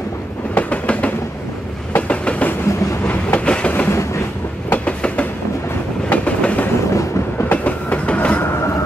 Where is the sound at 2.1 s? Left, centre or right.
Left.